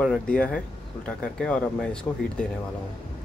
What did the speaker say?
रख दिया है उल्टा करके और अब मैं इसको हीट देने वाला हूँ।